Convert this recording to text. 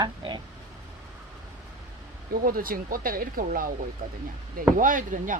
네. 요거도 지금 꽃대가 이렇게 올라오고 있거든요. 네, 요 아이들은요.